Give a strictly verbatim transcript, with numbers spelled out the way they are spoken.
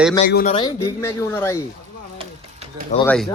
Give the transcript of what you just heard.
Maggi होणार आहे, ढीग मॅगी होणार आहे. हो काही.